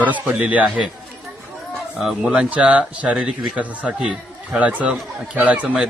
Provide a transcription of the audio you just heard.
गरज पडलेली आहे. मुलांच्या शारीरिक विकासासाठी खेळाचं मैदान.